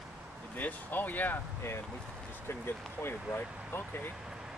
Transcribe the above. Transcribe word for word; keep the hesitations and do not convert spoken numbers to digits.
The dish. Oh yeah. And we just couldn't get it pointed right. Okay.